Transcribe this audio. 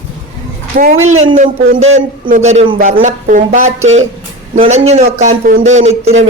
പൂവിൽ നിന്നും പൂന്തേൻ നുകരും വർണ്ണ പൂമ്പാറ്റെ, നുണഞ്ഞു നോക്കാൻ പൂന്തേൻ ഇത്തിരി.